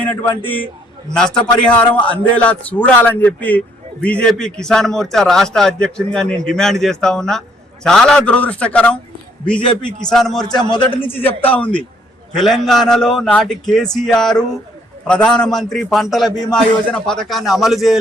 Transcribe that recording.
అయినటువంటి నష్టపరిహారం అందేలా చూడాలని చెప్పి బీజేపీ కిసాన్ మోర్చా రాష్ట్ర అధ్యక్షునిగా నేను డిమాండ్ చేస్తా ఉన్నా. చాలా దురదృష్టకరం. బీజేపీ కిసాన్ మోర్చా మొదటి నుంచి చెప్తా ఉంది, తెలంగాణలో నాటి కేసీఆర్ ప్రధానమంత్రి పంటల బీమా యోజన పథకాన్ని అమలు చేయలేదు.